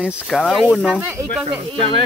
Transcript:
Cada uno.